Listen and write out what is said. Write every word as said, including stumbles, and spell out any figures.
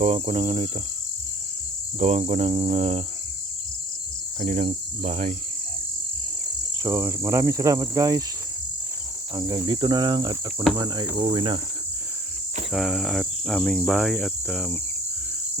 Gawan ko ng ano ito. Gawan ko ng ah, kanilang bahay. So maraming salamat, guys. Hanggang dito na lang at ako naman ay uuwi na sa at aming bahay at um,